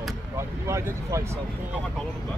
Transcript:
Right, can you identify yourself? Got my collar number.